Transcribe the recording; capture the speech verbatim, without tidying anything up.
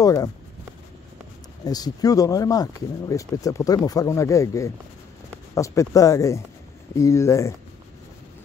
Ora eh, si chiudono le macchine, noi aspettiamo, potremmo fare una gag, aspettare il